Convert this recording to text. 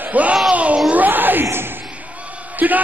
All right! Good night.